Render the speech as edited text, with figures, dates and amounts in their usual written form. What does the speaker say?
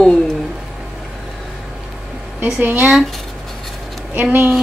Isinya ini.